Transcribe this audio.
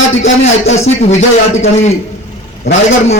ठिकाणी ऐतिहासिक विजय या ठिकाणी रायगड.